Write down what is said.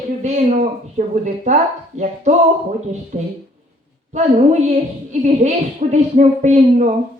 Людину, що буде так, як того хочеш ти. Плануєш і біжиш кудись невпинно.